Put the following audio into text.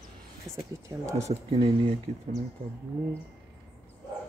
Essa pequena. Essa pequenininha aqui também acabou.